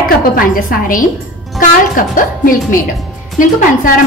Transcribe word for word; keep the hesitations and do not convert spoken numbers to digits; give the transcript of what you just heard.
Cup പഞ്ചസാരയും കാൽ cup milk മെയ്ഡും. നിങ്ങൾക്ക് പഞ്ചസാര